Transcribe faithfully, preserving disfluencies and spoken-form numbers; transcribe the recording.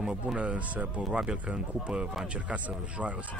Bună, însă probabil că în cupă va încerca să joace, să